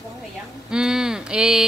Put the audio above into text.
¿Cómo se llama?